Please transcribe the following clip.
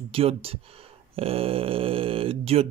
Diode.